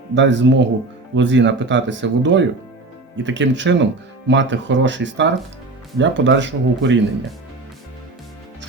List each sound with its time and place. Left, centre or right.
0.1 s speech: right